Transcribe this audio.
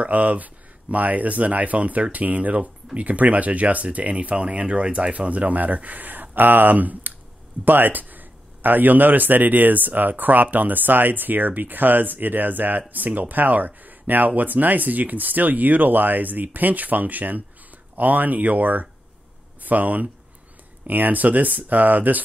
Of my, this is an iPhone 13. You can pretty much adjust it to any phone, Androids, iPhones, it don't matter. But you'll notice that it is cropped on the sides here because it is at single power. Now, what's nice is you can still utilize the pinch function on your phone. And so this